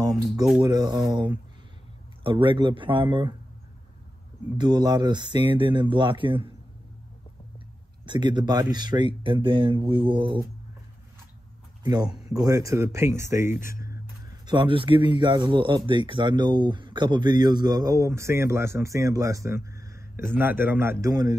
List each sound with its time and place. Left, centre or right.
0.6 s speech: centre
4.6 s speech: centre
8.0 s speech: centre
11.8 s speech: centre